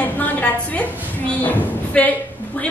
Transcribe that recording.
Maintenant gratuite, puis vous pourrez